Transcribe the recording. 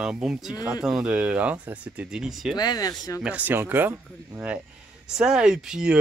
Un bon petit gratin de... Hein, ça c'était délicieux. Ouais, merci encore. Merci encore. Cool. Ouais. Ça, et puis